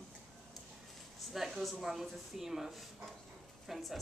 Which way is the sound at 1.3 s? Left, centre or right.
Centre.